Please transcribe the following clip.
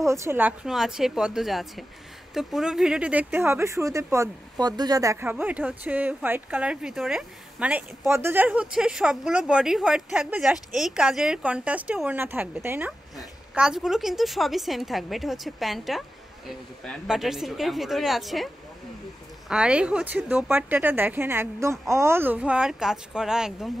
হচ্ছে লাখনো আছে, পদ্মজা আছে। তো পুরো ভিডিওটি দেখতে হবে। শুরুতে পদ্মজা দেখাবো। এটা হচ্ছে হোয়াইট কালার ভিতরে, মানে পদ্মজার হচ্ছে সবগুলো বডি হোয়াইট থাকবে, জাস্ট এই কাজের কন্ট্রাস্টে ওড়না থাকবে, তাই না? হ্যাঁ। কাজগুলো কিন্তু সবই সেম থাকবে। এটা হচ্ছে প্যান্টটা, বাটার সিল্কের ভিতরে আছে। আর এই হচ্ছে দোপাট্টাটা দেখেন, একদম অল ওভার কাজ করা, একদম।